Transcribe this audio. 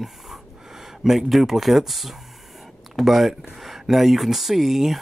Make duplicates. But now you can see